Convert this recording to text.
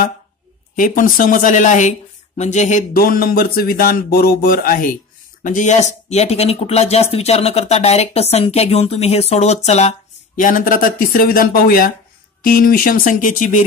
हे पण समच आलेलं आहे, म्हणजे हे 2 नंबरचं विधान बरोबर आहे. म्हणजे या ठिकाणी कुठला जास्त विचार न करता डायरेक्ट संख्या घेऊन तुम्ही हे सोडवत चला. यानंतर आता तिसरं विधान पाहूया. 3 विषम संख्येची बेरीज.